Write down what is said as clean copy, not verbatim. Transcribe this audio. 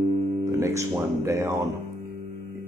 The next one down.